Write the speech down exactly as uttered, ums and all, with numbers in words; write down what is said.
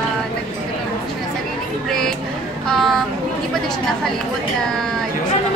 Nagkaroon siya ng sariling break. Um, hindi pa din siya nakalimot na yung sa mga